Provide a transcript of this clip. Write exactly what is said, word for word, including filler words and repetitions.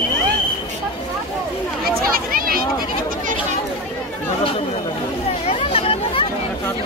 अच्छा लग रहा है।